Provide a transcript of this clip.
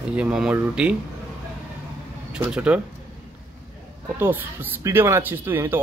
এই যে মোমোর রুটি ছোট ছোট, কত স্পিডে বানাচ্ছিস তুই, আমি তো।